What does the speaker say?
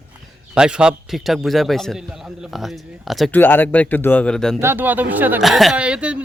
ভাই সব ঠিকঠাক বুঝাই পাইছেন? আলহামদুলিল্লাহ, আলহামদুলিল্লাহ। আচ্ছা, একটু আরেকবার একটু দোয়া করে দেন তো। না, দোয়া তো বিশ্বাস থাকবে। এতে।